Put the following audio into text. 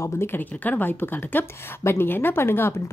வந்து கிடைக்கிறதுக்கான வாய்ப்புகள் இருக்குது. பட் நீங்கள் என்ன பண்ணுங்க அப்படின்னு.